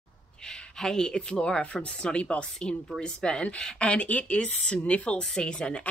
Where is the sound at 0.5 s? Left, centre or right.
Centre.